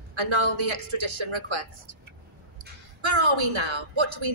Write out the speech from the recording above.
Annul the extradition request. Where are we now? What do we